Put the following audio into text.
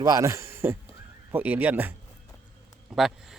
ว่านะ พวกเอเลี่ยน ไป